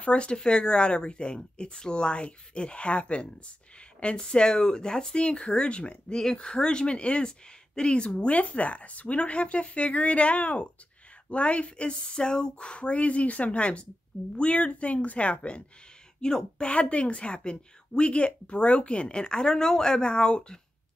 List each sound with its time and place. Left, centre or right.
0.0 s a woman's voice: left
4.3 s a woman's voice: left
16.2 s a woman's voice: centre